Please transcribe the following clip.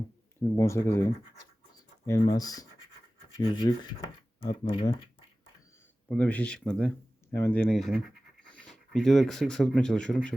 Şimdi bonuslar kazanalım. Elmas, yüzük, atmadı. Burada bir şey çıkmadı. Hemen diğerine geçelim. Videoları kısa kısa tutmaya çalışıyorum. Çok